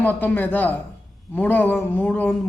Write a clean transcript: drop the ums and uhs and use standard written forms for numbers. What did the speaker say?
మొత్తం మీద మూడు.